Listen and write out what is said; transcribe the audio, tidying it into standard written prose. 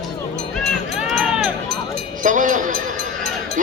సమయం.